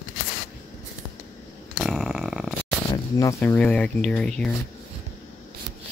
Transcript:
Nothing really I can do right here.